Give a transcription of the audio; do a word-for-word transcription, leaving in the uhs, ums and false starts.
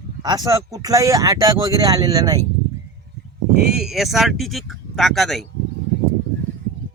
असा कुठलाही अटॅक वगैरे आलेला नाही. ही एस आर टीची ताकद आहे.